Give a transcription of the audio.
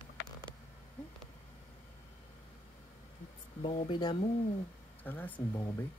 Une petite bombée d'amour. Ça a l'air, c'est une bombée.